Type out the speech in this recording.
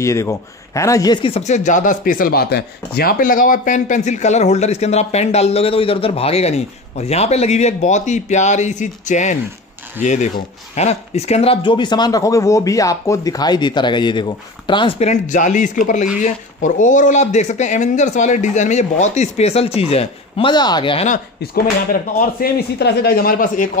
ये देखो, है ना, ये इसकी सबसे ज्यादा स्पेशल बात है। यहाँ पे लगा हुआ है pen pencil colour holder, इसके अंदर आप पेन डाल दोगे तो इधर उधर भागेगा नहीं। और यहाँ पे लगी हुई एक बहुत ही प्यारी सी चैन, ये देखो, है ना, इसके अंदर आप जो भी सामान रखोगे वो भी आपको दिखाई देता रहेगा। ये देखो ट्रांसपेरेंट जाली इसके ऊपर लगी हुई है। और ओवरऑल आप देख सकते हैं एवेंजर्स वाले डिजाइन में ये बहुत ही स्पेशल चीज है, मजा आ गया, है ना। इसको मैं यहाँ पे रखता हूँ। और सेम इसी तरह से गाइस हमारे पास एक